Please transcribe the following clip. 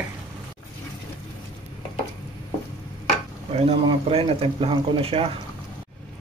Ayun na mga pre, natemplahan ko na siya.